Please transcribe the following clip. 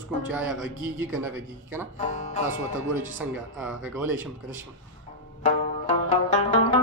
کوم چې آیا غږیږي که نه غږیږي که نه. تاسو ورته ګورئ چې څنګه غږولی شم که نه شم.